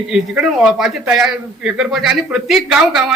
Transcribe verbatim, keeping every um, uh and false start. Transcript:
हेचे कडेन वळपाचें तयार हें करपाचें आनी प्रत्येक गांव गांवांनी.